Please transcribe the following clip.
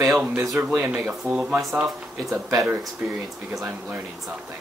Fail miserably and make a fool of myself, it's a better experience because I'm learning something.